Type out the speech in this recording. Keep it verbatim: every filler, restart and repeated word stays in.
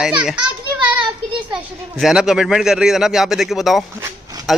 नहीं है। अगली बार आपके लिए स्पेशल। ज़ैनब कमिटमेंट कर रही है। ज़ैनब यहाँ पे देख के बताओ।